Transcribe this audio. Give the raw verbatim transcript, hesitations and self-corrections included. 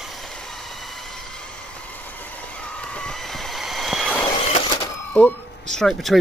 Oh, straight between.